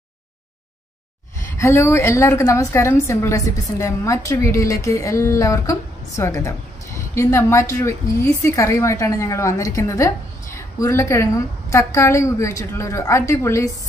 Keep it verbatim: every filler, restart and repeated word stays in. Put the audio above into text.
Hello, എല്ലാവർക്കും നമസ്കാരം. Simple റെസിപ്പീസിന്റെ മറ്റൊരു വീഡിയോയിലേക്ക് എല്ലാവർക്കും സ്വാഗതം. ഇന്ന് മറ്റൊരു ഈസി കറിയുമായിട്ടാണ് ഞങ്ങൾ വന്നിരിക്കുന്നത്. ഉരുളക്കിഴങ്ങും തക്കാളിയും ഉപയോഗിച്ചിട്ടുള്ള ഒരു അടിപൊളി.